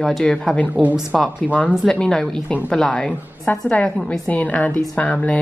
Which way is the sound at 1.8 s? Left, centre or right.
Centre.